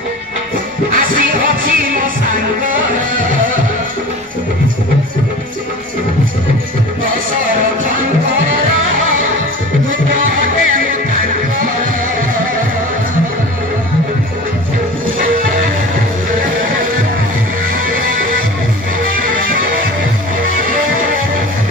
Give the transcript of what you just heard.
ଆସିଅଛି ମୋ ସାଙ୍ଗର। ଦଶରଥଙ୍କର ଦୂତ ଅଟେ ମୁଁ ତାଙ୍କର।